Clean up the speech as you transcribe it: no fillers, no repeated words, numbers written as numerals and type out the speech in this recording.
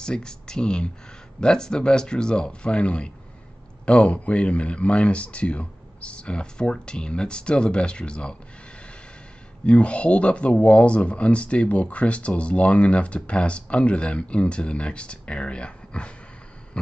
16. That's the best result, finally. Oh, wait a minute. Minus 2. 14. That's still the best result. You hold up the walls of unstable crystals long enough to pass under them into the next area.